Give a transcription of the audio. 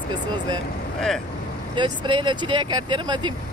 Pessoas, né? É. Eu disse pra ele, eu tirei a carteira, mas